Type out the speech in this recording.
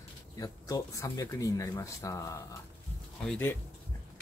やっと300人になりました。ほいで。